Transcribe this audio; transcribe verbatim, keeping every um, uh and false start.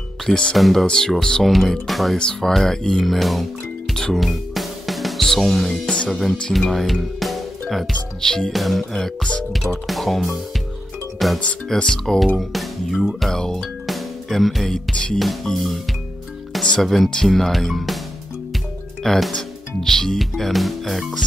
Please send us your soulmate price via email to soulmate seventy-nine at g m x dot com. That's S O U L M A T E seventy-nine at G M X.